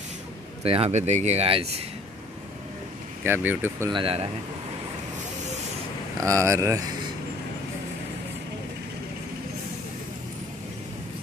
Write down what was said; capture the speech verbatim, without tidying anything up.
तो यहाँ पे देखिए गाइस क्या ब्यूटीफुल नज़ारा है। और।